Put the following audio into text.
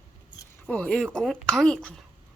여기 강이 있군요.